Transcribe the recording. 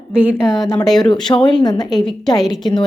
നമ്മുടെ ഒരു ഷോയിൽ നിന്ന് എവിക്റ്റ് ആയിരിക്കുന്നു.